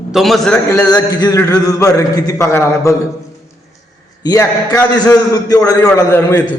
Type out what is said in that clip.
तो मसरा केल्याचा किती लिटर दूध भरलं, किती पगार आला बघ. एका दिवसाचं दूध तेवढा एवढा दर मिळतो.